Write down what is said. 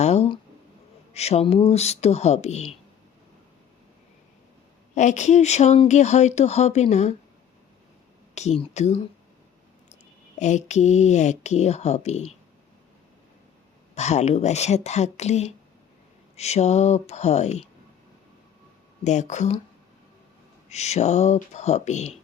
সমস্ত হবে। একের সঙ্গে হয়তো হবে না, কিন্তু একে একে হবে। ভালোবাসা থাকলে সব হয়, দেখো সব হবে।